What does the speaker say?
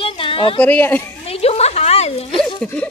Oh, Korea. Medyo mahal.